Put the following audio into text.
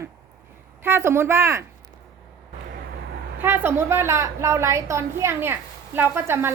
ถ้าสมมุติว่าเราไลฟ์ตอนเที่ยงเนี่ย เราก็จะมา